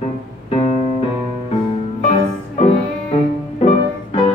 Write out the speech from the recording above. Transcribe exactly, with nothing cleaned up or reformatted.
This land was